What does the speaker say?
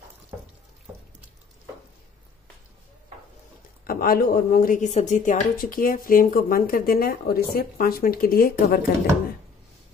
अब आलू और मोंगरे की सब्जी तैयार हो चुकी है। फ्लेम को बंद कर देना है और इसे 5 मिनट के लिए कवर कर लेना है।